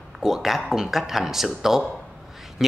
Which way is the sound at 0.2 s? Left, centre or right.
Centre.